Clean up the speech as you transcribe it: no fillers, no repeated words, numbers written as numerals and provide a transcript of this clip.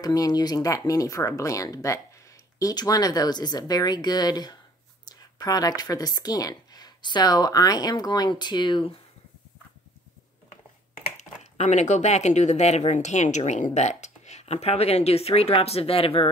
Recommend using that many for a blend, but each one of those is a very good product for the skin. So I'm going to go back and do the Vetyver and Tangerine, but I'm probably going to do 3 drops of Vetyver